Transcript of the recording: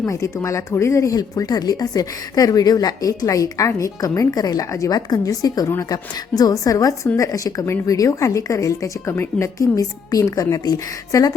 माहिती तुम्हाला थोडी जरी हेल्पफुल ठरली असेल तर व्हिडिओला एक लाईक आणि कमेंट करायला अजिबात कंजूसी करू नका. जो सर्वात सुंदर अशी कमेंट व्हिडिओ खाली करेल त्याची कमेंट नक्की मी पिन करण्यात येईल. चला.